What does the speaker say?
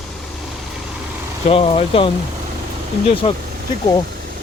자, 일단 인증샷 찍고.